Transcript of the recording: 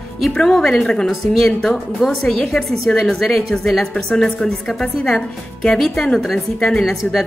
Y promover el reconocimiento, goce y ejercicio de los derechos de las personas con discapacidad que habitan o transitan en la Ciudad.